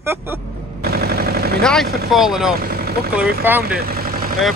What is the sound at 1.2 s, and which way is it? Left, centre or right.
Vehicle, right.